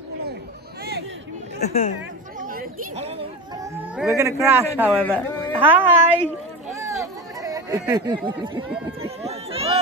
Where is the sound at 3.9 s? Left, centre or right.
Centre.